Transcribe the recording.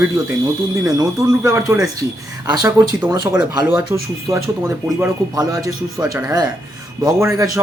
ভিডিওতে নতুন দিনে নতুন রূপে আবার চলে এসেছি। আশা করছি তোমরা সকলে ভালো আছো, সুস্থ আছো, তোমাদের পরিবারও খুব ভালো আছে, সুস্থ আছে। আর হ্যাঁ, ভগবানের কাছে।